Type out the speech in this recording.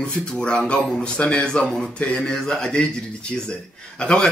Ufite uburanga, umuntu usa neza, umuntu uteye neza, ajya yigirira icyizere akavuga.